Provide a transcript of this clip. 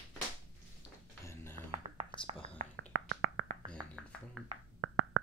And now it's behind and in front.